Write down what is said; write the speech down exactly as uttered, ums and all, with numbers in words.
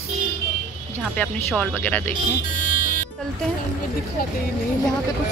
जहाँ पे आपने शॉल वगैरह देखे। चलते हैं, दिखाते ही नहीं। यहाँ पे कुछ।